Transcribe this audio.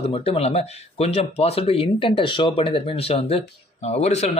அது மட்டும் இல்லாமல் கொஞ்சம் பாசிட்டிவ் இன்டென்ட்டை ஷோ பண்ணி, that means வந்து ஒரு சில.